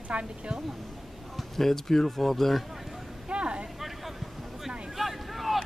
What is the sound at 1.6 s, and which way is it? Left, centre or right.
Speech, centre.